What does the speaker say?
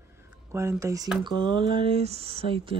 $45. Ahí tiene.